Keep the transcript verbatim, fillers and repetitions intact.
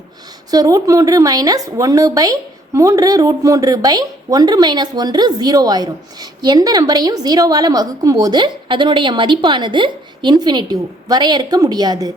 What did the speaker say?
So root மூன்று minus ஒன்று by மூன்று ரூட் மூன்று பை ஒன்று மைனஸ் ஒன்று ஜீரோ ஆயிரும். எந்த நம்பரையும் ஜீரோவால் வகுக்கும் போது அதனுடைய மதிப்பானது இன்ஃபினிட்டிவ், வரையறுக்க முடியாது.